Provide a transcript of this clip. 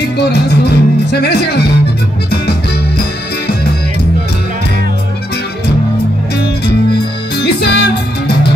Corazón. Se merece. Y son.